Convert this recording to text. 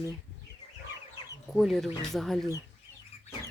Колір взагалі.